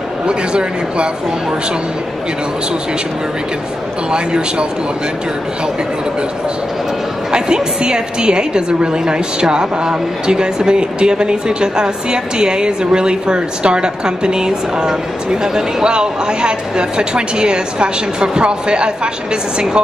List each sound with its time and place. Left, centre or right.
0.3 s speech: right
4.1 s a woman's voice: right
7.2 s a woman's voice: right